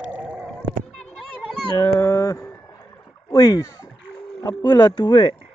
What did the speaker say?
Wih, apalah tu eh?